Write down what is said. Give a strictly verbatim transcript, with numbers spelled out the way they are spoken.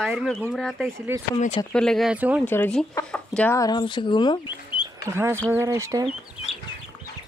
बाहर में घूम रहा था इसलिए इसको मैं छत पर लेके आ चुका हूँ। चलो जी जा आराम से घूमो, घास वगैरह इस टाइम।